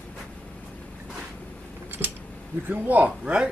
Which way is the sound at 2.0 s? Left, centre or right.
Right.